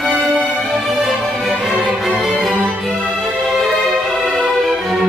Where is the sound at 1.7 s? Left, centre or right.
Centre.